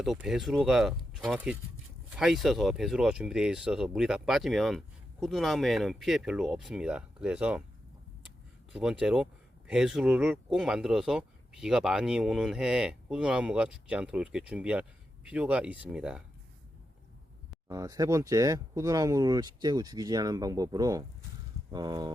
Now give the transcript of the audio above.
또 배수로가 정확히 파 있어서 배수로가 준비되어 있어서 물이 다 빠지면 호두나무에는 피해 별로 없습니다. 그래서 두 번째로 배수로를 꼭 만들어서 비가 많이 오는 해에 호두나무가 죽지 않도록 이렇게 준비할 필요가 있습니다. 세 번째, 호두나무를 식재 후 죽이지 않은 방법으로